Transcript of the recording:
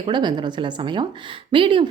கூட வெந்துடும் சில சமயம். மீடியம்.